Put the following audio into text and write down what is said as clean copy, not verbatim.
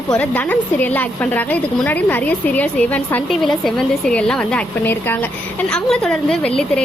போற தனம் சீரியல்ல ஆக்ட் பண்றாங்க. இதுக்கு முன்னாடி நிறைய சீரியல்ஸ், ஈவன் சன் டிவில செவ்வந்தி சீரியல்லாம் வந்து ஆக்ட் பண்ணியிருக்காங்க. அண்ட் அவங்கள தொடர்ந்து வெள்ளித்திரை.